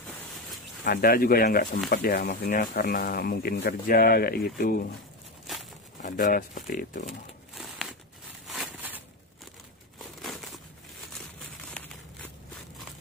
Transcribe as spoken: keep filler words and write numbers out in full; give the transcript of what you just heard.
Ada juga yang nggak sempat ya, maksudnya karena mungkin kerja kayak gitu. Ada seperti itu.